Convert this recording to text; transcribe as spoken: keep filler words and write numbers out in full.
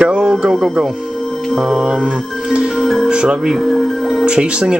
Go, go, go, go. Um, should I be chasing it?